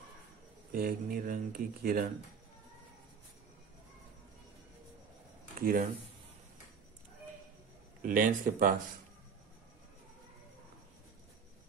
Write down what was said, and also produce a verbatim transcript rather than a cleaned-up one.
बैंगनी रंग की किरण किरण लेंस के पास।